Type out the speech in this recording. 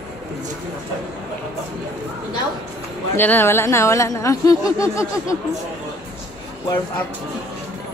Yan na, wala na, wala na. Warm up.